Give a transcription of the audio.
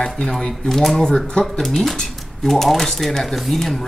You know, it won't overcook the meat. You will always stay at the medium.